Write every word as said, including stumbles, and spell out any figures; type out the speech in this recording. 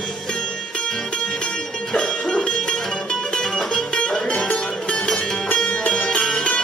(no speech)